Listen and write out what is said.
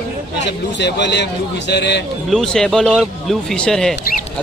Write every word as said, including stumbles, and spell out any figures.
जैसे ब्लू सेबल है, blue Fisher है। ब्लू सेबल और ब्लू फिशर है।